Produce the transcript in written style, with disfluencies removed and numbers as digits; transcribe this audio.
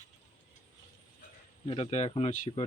এটাতে এখনও শিকড়।